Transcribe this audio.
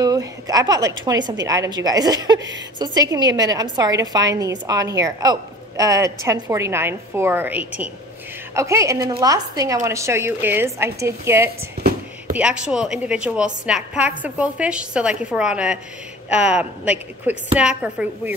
I bought like 20 something items, you guys. So it's taking me a minute. I'm sorry to find these on here. Oh, $10.49 for 18. Okay, and then the last thing I want to show you is I did get the actual individual snack packs of Goldfish. So like if we're on a like a quick snack, or if we're